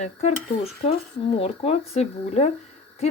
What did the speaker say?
Картошка, морква, цибуля.